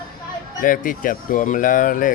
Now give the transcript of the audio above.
เลขที่จับตัวมาแล้วเลข